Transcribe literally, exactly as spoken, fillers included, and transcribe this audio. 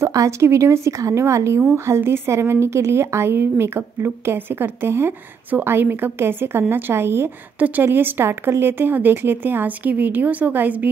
तो आज की वीडियो में सिखाने वाली हूँ हल्दी सेरेमनी के लिए eye makeup look कैसे करते हैं, सो आई मेकअप कैसे करना चाहिए। तो चलिए स्टार्ट कर लेते हैं और देख लेते हैं आज की video. So guys.